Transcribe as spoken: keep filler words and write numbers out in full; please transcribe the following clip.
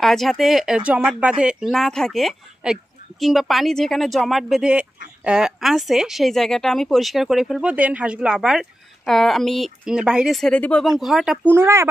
যাতে জমাট বাঁধে না থাকে, কিংবা পানি যেখানে জমাট বেঁধে আছে সেই জায়গাটা আমি পরিষ্কার করে ফেলবো। দেন হাঁসগুলো আবার আমি বাইরে ছেড়ে দিব এবং ঘরটা পুনরায়।